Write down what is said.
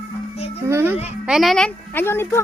Nain, nain, nain. Anjiang ni tu.